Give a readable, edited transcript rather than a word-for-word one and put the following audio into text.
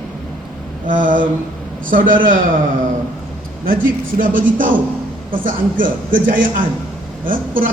Saudara Najib sudah bagi tahu pasal angka kejayaan.